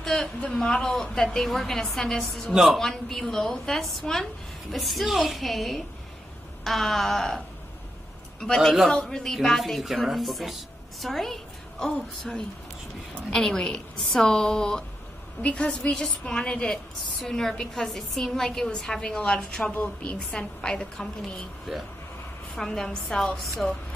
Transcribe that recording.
The model that they were going to send us is No. one below this one, but still okay. But they Love, felt really bad they can we fix the camera couldn't send. Focus? Sorry? Oh, sorry. Should be fine. Anyway, so because we just wanted it sooner because it seemed like it was having a lot of trouble being sent by the company from themselves. So.